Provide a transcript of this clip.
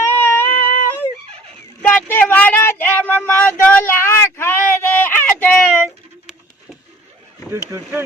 દાંતીવાડા ડેમમાં દોલા ખાય રે આજે.